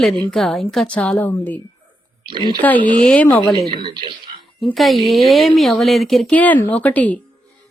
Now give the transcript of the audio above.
లేదు, ఇంకా ఇంకా చాలా ఉంది. ఇంకా ఏం అవ్వలేదు, ఇంకా ఏమి అవ్వలేదు. కిరణ్ ఒకటి.